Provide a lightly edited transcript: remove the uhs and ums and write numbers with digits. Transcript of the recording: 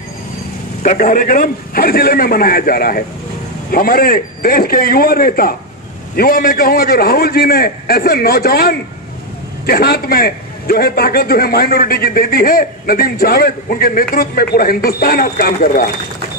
का कार्यक्रम हर जिले में मनाया जा रहा है। हमारे देश के युवा नेता, युवा मैं कहूंगा कि राहुल जी ने ऐसे नौजवान के हाथ में जो है ताकत जो है माइनॉरिटी की दे दी है, नदीम जावेद, उनके नेतृत्व में पूरा हिंदुस्तान आज काम कर रहा है।